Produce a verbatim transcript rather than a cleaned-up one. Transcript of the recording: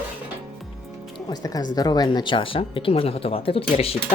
Ось така здоровенна чаша, в якій можна готувати. Тут є решітка.